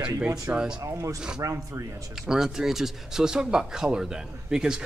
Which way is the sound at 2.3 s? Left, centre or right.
Centre.